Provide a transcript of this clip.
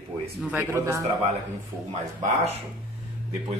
Depois, Não vai quando você grudar. trabalha com fogo mais baixo, depois.